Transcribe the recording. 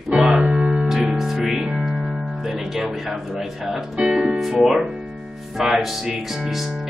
1, 2, 3. Then again we have the right hand. 4, 5, 6 is